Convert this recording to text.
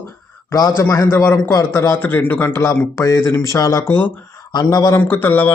రాజమహేంద్రవరంకు అర్ధరాత్రి 2 గంటల 35 నిమిషాలకు, అన్నవరంకు తెల్లవారు.